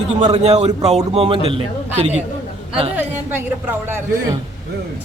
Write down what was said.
ശരിക്കും പറഞ്ഞാൽ ഒരു പ്രൗഡ് മൊമെന്റ് അല്ലേ ശരിക്കും? അത് ഞാൻ ഭയങ്കര പ്രൗഡായിരുന്നു.